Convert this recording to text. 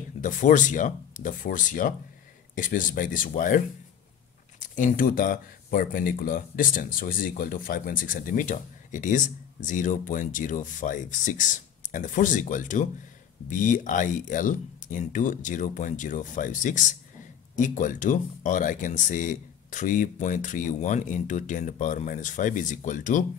The force here experienced by this wire into the perpendicular distance. So this is equal to 5.6 centimeter. It is 0.056, and the force is equal to BIL into 0.056 equal to, or I can say 3.31 into 10 to the power minus 5 is equal to